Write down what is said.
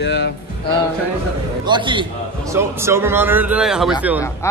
Yeah. Lucky. So sober monitor tonight. How we feeling?